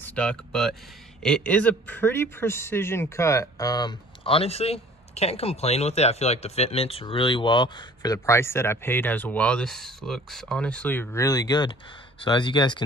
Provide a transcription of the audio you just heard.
Stuck, but it is a pretty precision cut. Honestly, can't complain with it. I feel like the fitment's really well for the price that I paid as well. This looks honestly really good. So as you guys can